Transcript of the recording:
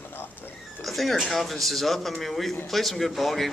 I think our confidence is up. I mean, we played some good ball games.